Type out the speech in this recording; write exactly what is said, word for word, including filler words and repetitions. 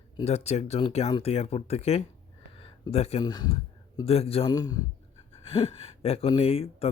যাচ্ছি একজনকে আনতে এয়ারপোর্ট থেকে। দেখেন দু একজন এখনই।